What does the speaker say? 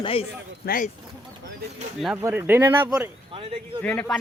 Nice nice. না পরে ড্রেনে, না পরে। ড্রেনে পানি।